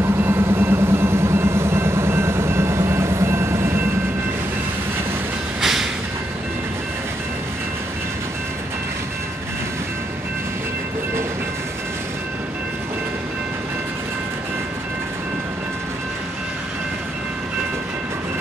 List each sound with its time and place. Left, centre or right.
0.0 s vehicle: right
5.6 s train: centre